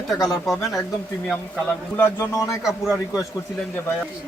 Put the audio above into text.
একটা কালার পাবেন, একদম প্রিমিয়াম কালার গুলার জন্য অনেক আপুরা রিকোয়েস্ট করছিলেন যে ভাই।